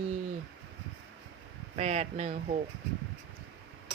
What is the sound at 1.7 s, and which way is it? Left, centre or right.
Speech, right.